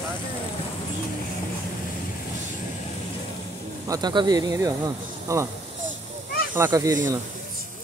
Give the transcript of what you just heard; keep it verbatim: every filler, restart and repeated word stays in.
Ó, tem uma caveirinha ali, ó. Olha lá. Olha lá a caveirinha lá.